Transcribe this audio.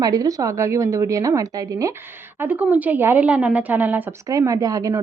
ಮಾಡಿದರು. ಸೊ ಹಾಗಾಗಿ ಒಂದು ವಿಡಿಯೋನ ಮಾಡ್ತಾಯಿದ್ದೀನಿ. ಅದಕ್ಕೂ ಮುಂಚೆ ಯಾರೆಲ್ಲ ನನ್ನ ಚಾನಲ್ನ ಸಬ್ಸ್ಕ್ರೈಬ್ ಮಾಡದೆ ಹಾಗೆ.